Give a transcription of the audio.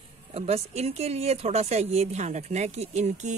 बस इनके लिए थोड़ा सा ये ध्यान रखना है कि इनकी